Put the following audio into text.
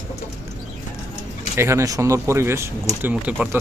এখানে সুন্দর পরিবেশ, ঘুরতে মুরতে পারতাছি।